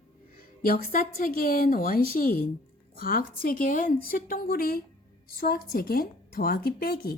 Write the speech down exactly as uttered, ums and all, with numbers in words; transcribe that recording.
역사책엔 원시인, 과학책엔 쇠똥구리, 수학책엔 더하기 빼기.